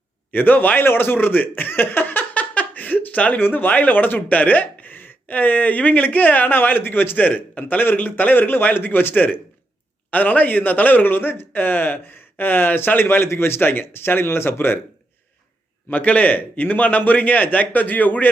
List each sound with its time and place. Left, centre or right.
0.3 s chuckle: left
3.3 s a man's voice: left
15.9 s speech: left